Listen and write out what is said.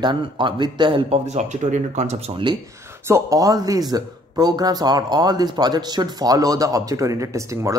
Done with the help of these object oriented concepts only. So all these programs or all these projects should follow the object oriented testing model.